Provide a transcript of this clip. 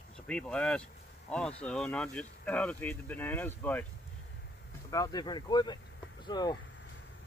So people ask also, not just how to feed the bananas, but about different equipment. So